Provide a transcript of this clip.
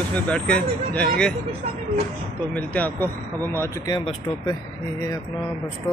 उसमें बैठ के जाएंगे। तो मिलते हैं आपको। अब हम आ चुके हैं बस स्टॉप पे, ये है अपना बस स्टॉप।